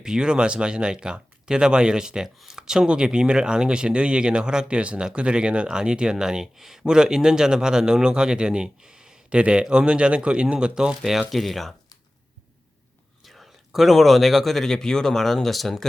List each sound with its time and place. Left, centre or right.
0.0 s speech: centre
11.3 s speech: centre
13.2 s speech: centre